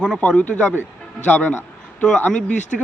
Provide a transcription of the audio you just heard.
কখনো পরিতে যাবে? যাবে না। তো আমি 20 থেকে